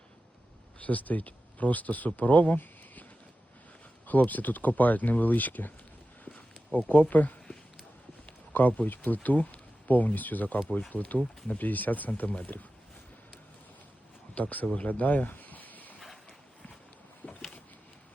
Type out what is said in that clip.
Все стоїть просто суперово. Хлопці тут копають невеличкі окопи, вкапують плиту, повністю закапують плиту на 50 см. Отак все виглядає.